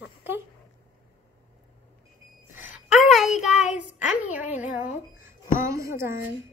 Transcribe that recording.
Okay. Alright, you guys, I'm here right now. Hold on.